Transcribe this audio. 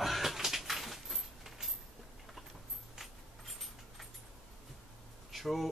Cho.